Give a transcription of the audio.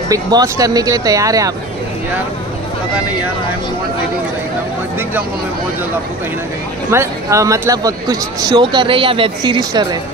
Big boss करने के लिए तैयार है आप? यार पता नहीं यार, I am not ready right now, but दिख जाऊंगा मैं बहुत जल्द आपको कहीं ना कहीं। मतलब कुछ शो कर रहे हैं या वेब सीरीज कर रहे हैं?